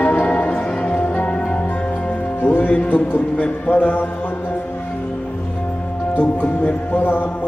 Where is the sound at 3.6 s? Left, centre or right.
Left.